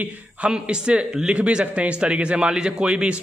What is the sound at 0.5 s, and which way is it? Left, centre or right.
A man's voice, centre.